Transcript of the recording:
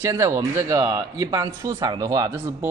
现在我们这个一般出厂的话，这是波。